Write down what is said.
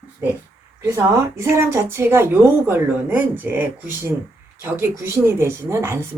네. 그래서 이 사람 자체가 요걸로는 이제 구신, 격이 구신이 되지는 않습니다.